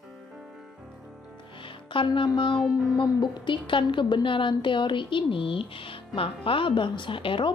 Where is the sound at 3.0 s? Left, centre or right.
Left.